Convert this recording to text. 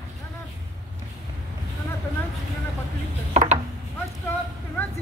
Nana Tenantsïni, nana Juatarhita. Máchka Tenantsïni.